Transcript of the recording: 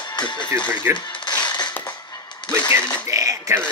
That feels pretty good.